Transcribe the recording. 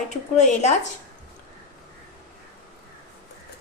টুকরো এলাচ।